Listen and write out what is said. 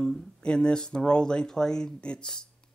in this and the role they played. It's